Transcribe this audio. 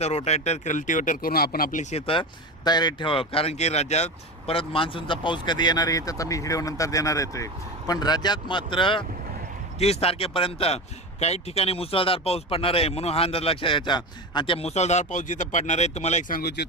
Rotavator, cultivator करून आपण आपली शेतं तयारी ठेवावं, कारण की राज्यात परत मान्सूनचा पाऊस कधी येणार आहे त्याचा मी व्हिडिओ नंतर देणार येतोय. पण राज्यात मात्र 30 तारखेपर्यंत काही ठिकाणी मुसळधार पाऊस पडणार आहे, म्हणून हा अंदाज लक्षात घ्यायचा. आणि त्या मुसळधार पाऊस जिथं पडणार आहे, तुम्हाला एक सांगू इच्छितो.